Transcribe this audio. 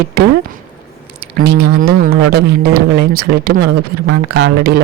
நீங்கள் வந்து உங்களோட வேண்டுதல்களையும் சொல்லிட்டு முருகப்பெருமான் காலடியில்.